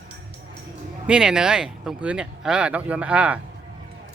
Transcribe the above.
นี่เนี่ยเนยตรงพื้นเนี่ย เออต้องโยนมาเออ